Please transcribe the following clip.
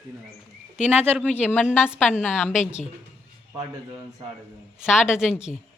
3000 रुपये 50 पान आंब्यांची. 5 dozen, 6 dozen. 6 डझनची.